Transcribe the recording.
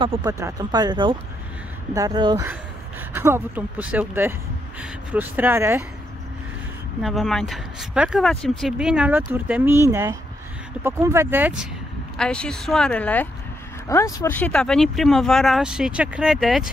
Capul pătrat, îmi pare rău, dar am avut un puseu de frustrare. Never mind. Sper că v-ați simțit bine alături de mine. După cum vedeți, a ieșit soarele. În sfârșit a venit primăvara și ce credeți?